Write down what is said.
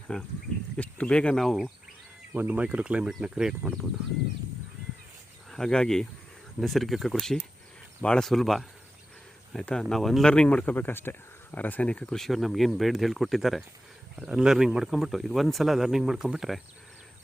ಹಾಂ, ಎಷ್ಟು ಬೇಗ ನಾವು ಒಂದು ಮೈಕ್ರೋ ಕ್ಲೈಮೇಟ್ನ ಕ್ರಿಯೇಟ್ ಮಾಡ್ಬೋದು. ಹಾಗಾಗಿ ನೈಸರ್ಗಿಕ ಕೃಷಿ ಭಾಳ ಸುಲಭ, ಆಯಿತಾ? ನಾವು ಅನ್ಲರ್ನಿಂಗ್ ಮಾಡ್ಕೋಬೇಕಷ್ಟೆ. ಆ ರಾಸಾಯನಿಕ ಕೃಷಿಯವ್ರು ನಮಗೇನು ಬೇಡ್ದು ಹೇಳ್ಕೊಟ್ಟಿದ್ದಾರೆ, ಅನ್ಲರ್ನಿಂಗ್ ಮಾಡ್ಕೊಂಬಿಟ್ಟು, ಇದು ಒಂದು ಸಲ ಲರ್ನಿಂಗ್ ಮಾಡ್ಕೊಂಬಿಟ್ರೆ.